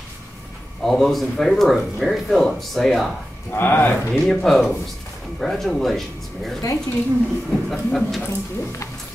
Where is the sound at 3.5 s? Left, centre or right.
Left.